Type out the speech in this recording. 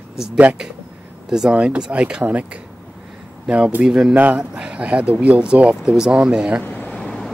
This deck design is iconic. Now, believe it or not, I had the wheels off that was on there.